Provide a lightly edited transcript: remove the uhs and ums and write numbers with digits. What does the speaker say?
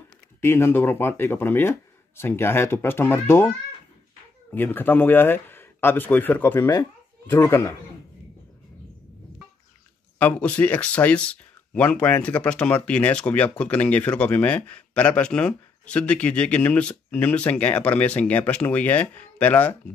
3 धन 2 5 एक अपरिमेय संख्या है। तो प्रश्न नंबर 2 ये भी खत्म हो गया है, आप इसको फिर कॉपी में जरूर करना। अब उसी एक्सरसाइज 1.3 का प्रश्न नंबर 3 है, इसको भी आप खुद करेंगे फिर कॉपी में। पहला प्रश्न, सिद्ध कीजिए कि निम्न संख्याएं अपरिमेय संख्याएं। प्रश्न वही है, पहला।